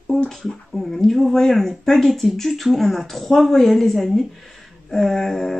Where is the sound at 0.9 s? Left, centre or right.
Centre.